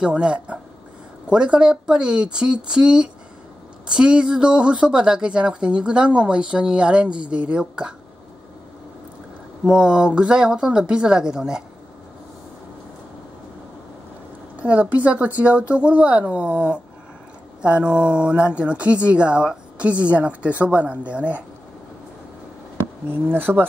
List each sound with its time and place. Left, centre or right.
0.0 s speech: centre
9.7 s speech: centre
14.6 s speech: right
23.0 s speech: right